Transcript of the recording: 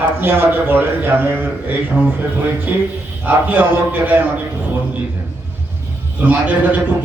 আপনি আমাকে বলেন যে আমি এই সমস্যায় পড়েছি, আপনি অমুক জায়গায় আমাকে একটু ফোন দিতেন। তো মাঝে সাথে খুব।